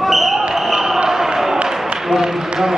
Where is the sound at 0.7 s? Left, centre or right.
Centre.